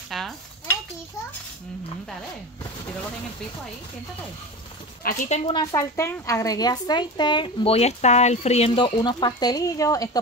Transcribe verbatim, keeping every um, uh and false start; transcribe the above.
¿Ah? ¿En el piso? Uh-huh, dale, tíralos en el piso ahí, siéntate. Aquí tengo una sartén, agregué aceite, voy a estar friendo unos pastelillos. Estos